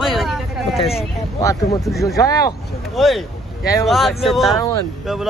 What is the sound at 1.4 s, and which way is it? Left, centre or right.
Speech, centre.